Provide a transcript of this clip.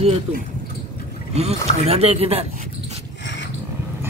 है तू। इधर देख, इधर।